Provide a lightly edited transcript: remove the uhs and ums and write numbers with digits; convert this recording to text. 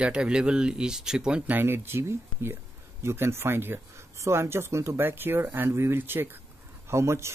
That available is 3.98 GB. Yeah, you can find here. So I'm just going to back here and we will check how much.